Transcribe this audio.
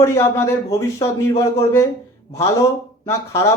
আপনাদের ভবিষ্যৎ নির্ভর করবে, ভালো না খারাপ।